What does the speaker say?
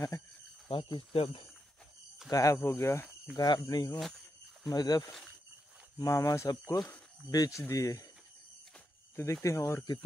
है, बाकी सब गायब हो गया। गायब नहीं हुआ मतलब मामा सबको बेच दिए। तो देखते हैं और कितना।